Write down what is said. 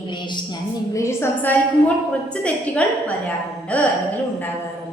English. ഞാൻ English സംസാരിക്കുമ്പോൾ കുറച്ച് തെറ്റുകൾ വരാറുണ്ട് അല്ലെങ്കിൽ ഉണ്ടാകാറുണ്ട്.